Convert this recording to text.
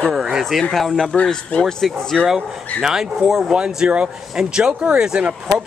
His impound number is 460-9410, and Joker is an appropriate